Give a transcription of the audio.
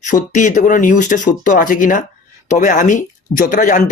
সত্যি এতে কোনো নিউজটা সত্য আছে কি না। তবে আমি যতটা জানতে